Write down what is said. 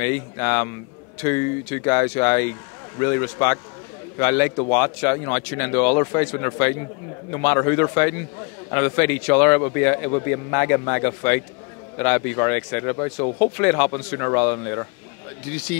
Me, two guys who I really respect, who I like to watch. I tune into all their fights when they're fighting, no matter who they're fighting. And if they fight each other, it would be a mega, mega fight that I'd be very excited about. So hopefully it happens sooner rather than later. Did you see